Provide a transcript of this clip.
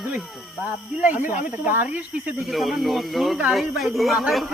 বাদ দিলাই। আমি গাড়ির পিছে দিকে তোমার নতুন গাড়ির বাইরে মাথায়।